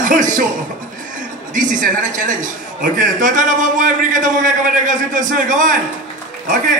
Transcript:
Syok. This is another challenge. Okey, tuan-tuan dan puan-puan, berikan tepukan kepada Kazuto Sun. Come on. Okey.